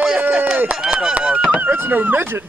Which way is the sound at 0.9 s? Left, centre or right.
Right.